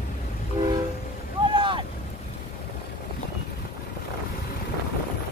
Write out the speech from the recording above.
Hold on.